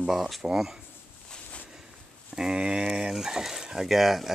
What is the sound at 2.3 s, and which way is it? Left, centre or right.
Speech, centre.